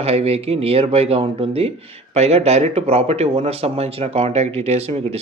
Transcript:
హైవేకి నియర్ బైగా ఉంటుంది. పైగా direct property owner సంబంధించిన కాంటాక్ట్ డీటెయిల్స్ మీకు.